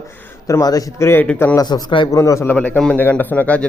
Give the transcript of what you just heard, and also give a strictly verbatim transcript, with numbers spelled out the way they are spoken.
तर माझा शेतकरी यूट्यूब चॅनलला सबस्क्राईब करून बेल आयकॉन म्हणजे घंटा नका.